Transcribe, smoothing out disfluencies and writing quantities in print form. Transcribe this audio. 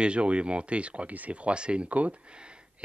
Jour où il est monté, je crois qu'il s'est froissé une côte.